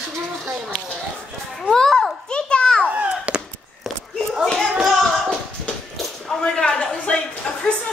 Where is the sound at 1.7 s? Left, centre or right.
Centre.